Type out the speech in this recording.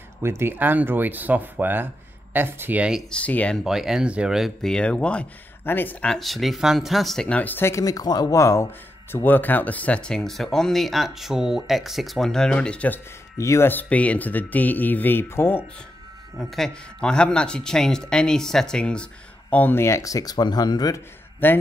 With the Android software FT8CN by N0BOY, and it's actually fantastic. Now, it's taken me quite a while to work out the settings. So on the actual X6100, it's just USB into the DEV port. Okay, I haven't actually changed any settings on the X6100. Then